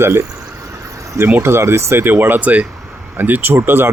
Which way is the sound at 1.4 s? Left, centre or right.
Right.